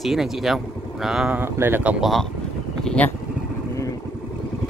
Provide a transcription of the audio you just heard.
Chí này chị thấy không? Đó, đây là cổng của họ anh chị nhá.